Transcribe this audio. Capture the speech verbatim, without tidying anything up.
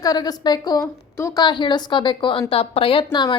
ಕರಗಿಸ್ಬೇಕು, ತೂಕ ಇಳಿಸ್ಕೋಬೇಕು ಅಂತ ಪ್ರಯತ್ನ.